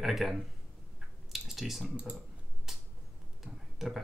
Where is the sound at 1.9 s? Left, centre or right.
Right.